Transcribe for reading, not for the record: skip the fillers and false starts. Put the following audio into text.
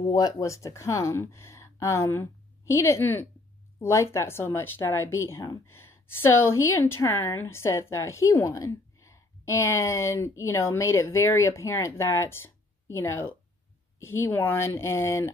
What was to come. He didn't like that so much that I beat him. So he in turn said that he won and, you know, made it very apparent that, you know, he won and